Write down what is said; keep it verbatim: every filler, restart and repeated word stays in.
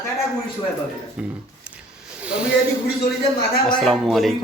মাথাটা ঘুরি সময় পাবে না। হুম। তুমি যদি ঘুরি চলে যান মাথা। আসসালামু আলাইকুম।